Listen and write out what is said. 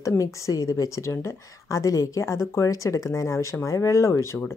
Mix ചെയ്ത് വെച്ചിട്ടുണ്ട്. അതിലേക്ക് അത് കുഴച്ചെടുക്കുന്നതിനാവശ്യമായ വെള്ളം ഒഴിച്ചു കൊടുത്തു.